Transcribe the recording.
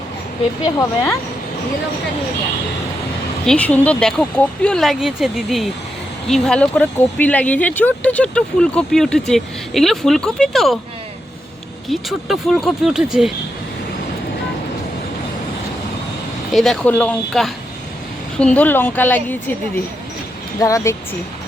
পেঁপে হবে। হ্যাঁ, কি সুন্দর দেখো কপিও লাগিয়েছে দিদি, কি ভালো করে কপি লাগিয়েছে। ছোট্ট ছোট্ট ফুলকপি উঠেছে। এগুলো ফুলকপি তো? কি ছোট্ট ফুলকপি উঠেছে। এই দেখো লঙ্কা, সুন্দর লঙ্কা লাগিয়েছে দিদি, যারা দেখছি।